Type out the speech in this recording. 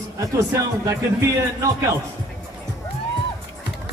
Atuação da Academia Knockout.